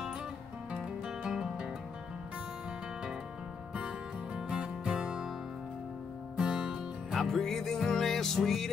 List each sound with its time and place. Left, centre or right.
0.7 s music: centre
3.7 s music: centre
6.3 s music: centre
7.2 s music: centre